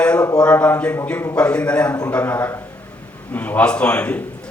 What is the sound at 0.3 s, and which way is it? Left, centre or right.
A man's voice, centre.